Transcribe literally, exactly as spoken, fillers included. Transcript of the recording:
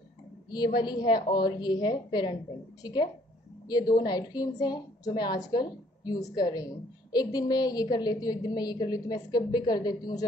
ये वाली है और ये है fair and pink, ठीक है। ये दो नाइट क्रीम्स हैं जो मैं आजकल यूज़ कर रही हूँ। एक दिन मैं ये कर लेती हूँ, एक दिन मैं ये कर लेती हूँ, मैं स्किप भी कर देती हूँ। जब।